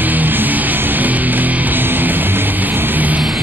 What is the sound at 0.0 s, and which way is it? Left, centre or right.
Music, right.